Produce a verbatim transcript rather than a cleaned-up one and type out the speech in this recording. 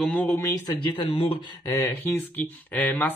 Muru, miejsce, gdzie ten mur chiński ma.